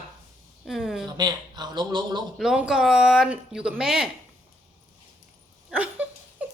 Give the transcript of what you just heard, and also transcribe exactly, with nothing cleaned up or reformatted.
อืม กับแม่เอาลงลงลง ลงก่อนอยู่กับแม่